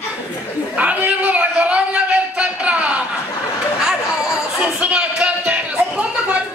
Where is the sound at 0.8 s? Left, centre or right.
Centre.